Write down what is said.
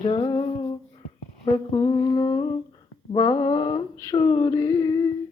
যাও বকুল বাঁশরি।